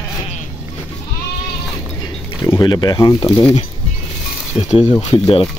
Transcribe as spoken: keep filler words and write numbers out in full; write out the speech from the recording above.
Tem ovelha berrando também. Certeza é o filho dela.